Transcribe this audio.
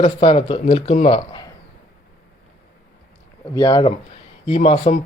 സ്ഥാനത്ത് നിൽക്കുന്ന വ്യാഴം ഈ മാസം